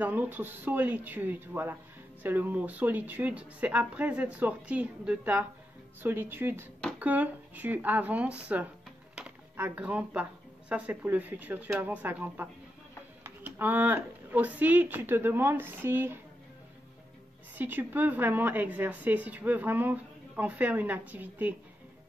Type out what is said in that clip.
Dans notre solitude, voilà, c'est le mot solitude. C'est après être sorti de ta solitude que tu avances à grands pas. Ça, c'est pour le futur, tu avances à grands pas. Aussi, tu te demandes si tu peux vraiment exercer, si tu peux vraiment en faire une activité.